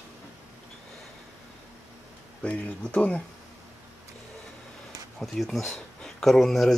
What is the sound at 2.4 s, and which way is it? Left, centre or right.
Speech, left.